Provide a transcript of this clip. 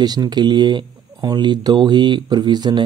के लिए ओनली दो ही प्रोविज़न है।